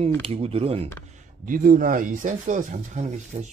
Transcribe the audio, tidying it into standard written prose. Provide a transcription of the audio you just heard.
기구들은 리드나 이 센서 장착하는 게 진짜.